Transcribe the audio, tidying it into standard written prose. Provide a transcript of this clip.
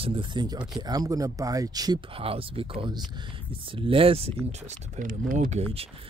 To think, okay, I'm gonna buy a cheap house because it's less interest to pay on a mortgage.